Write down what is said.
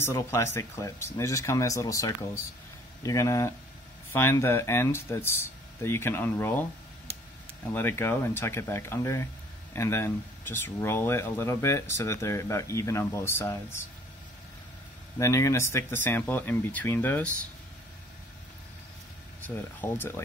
Little plastic clips, and they just come as little circles. You're gonna find the end that you can unroll and let it go and tuck it back under, and then just roll it a little bit so that they're about even on both sides. Then you're gonna stick the sample in between those so that it holds it like